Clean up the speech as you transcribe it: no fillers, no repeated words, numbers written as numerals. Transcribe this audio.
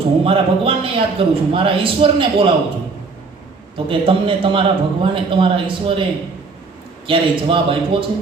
હું મારા ભગવાનને યાદ કરું છું, મારા ઈશ્વરને બોલાવું છું. તો કે તમને તમારા ભગવાને, તમારા ઈશ્વરે ક્યારેય જવાબ આપ્યો છે?